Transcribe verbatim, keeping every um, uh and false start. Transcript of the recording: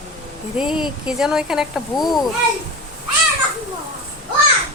রে, কে যেন এখানে একটা ভূত।